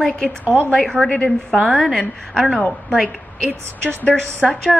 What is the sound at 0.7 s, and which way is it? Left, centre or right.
A woman's voice, centre.